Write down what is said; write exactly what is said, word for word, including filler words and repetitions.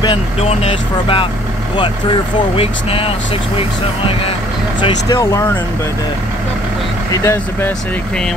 Been doing this for about, what, three or four weeks now, six weeks, something like that. So he's still learning, but uh, he does the best that he can.